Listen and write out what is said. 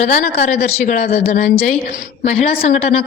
ಪ್ರಧಾನ ಕಾರ್ಯದರ್ಶಿಗಳಾದ ಧನಂಜಯ್, ಮಹಿಳಾ ಸಂಘಟನಾ.